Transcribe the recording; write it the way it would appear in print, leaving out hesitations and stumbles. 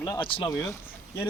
Açılamıyor. Yeni